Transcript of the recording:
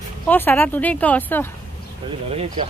Ô, sao ra tụi đi có sao?